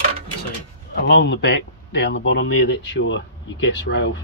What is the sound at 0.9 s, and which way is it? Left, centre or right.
Speech, left.